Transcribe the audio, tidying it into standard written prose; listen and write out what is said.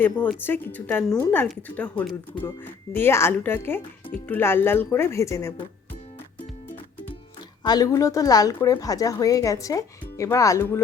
দেবো হচ্ছে কিছুটা নুন আর কিছুটা হলুদ গুঁড়ো দিয়ে আলুটাকে একটু লাল লাল করে ভেজে নেব। আলুগুলো তো লাল করে ভাজা হয়ে গেছে। এবার আলুগুলো।